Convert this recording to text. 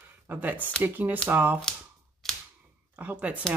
of that stickiness off. I hope that sounds.